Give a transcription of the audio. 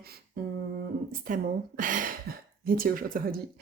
Z Temu. Wiecie już, o co chodzi.